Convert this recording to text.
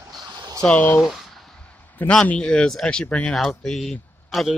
So Konami is actually bringing out the other